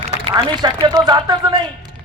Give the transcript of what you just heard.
आम्ही शक्यतो जातच नाही.